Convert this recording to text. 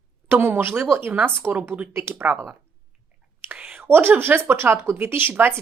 Тому, можливо, і в нас скоро будуть такі правила. Отже, вже з початку 2024